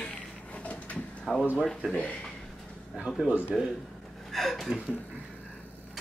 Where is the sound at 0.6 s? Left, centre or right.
Left.